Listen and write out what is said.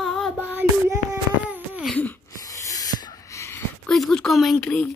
बालू ले। कुछ कुछ कमेंट्री।